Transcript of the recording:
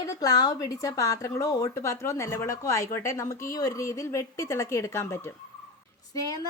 ഏത് ക്ലാവ് പിടിച്ച പാത്രങ്ങളോ ഓട്ടുപാത്രമോ നിലവിളക്കോ ആയിക്കോട്ടെ, നമുക്ക് ഈ ഒരു രീതിയിൽ വെട്ടി തിളക്കി എടുക്കാൻ പറ്റും. സ്നേഹം.